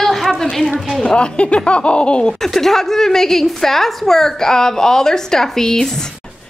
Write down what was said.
Still have them in her cage. I know. The dogs have been making fast work of all their stuffies.